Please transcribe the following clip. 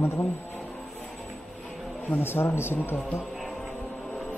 Teman-teman penasaran di sini tuh apa?